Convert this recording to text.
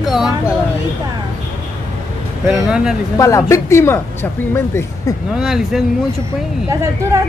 Pero no analicé Para la víctima, Chapín mente. No analicé mucho, pues. Las alturas.